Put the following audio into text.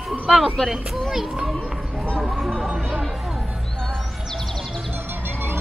Vamos por él. Uy.